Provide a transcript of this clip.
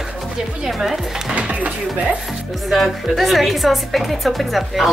Kde budeme? V YouTube. Tak, pretože aký som si pekný copek zaplietla.